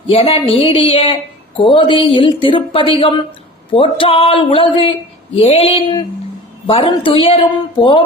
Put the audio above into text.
என நீடிய கோது இல் திருப்பதிகம் போற்றால் உலகு ஏழின் வரும் துயரும்.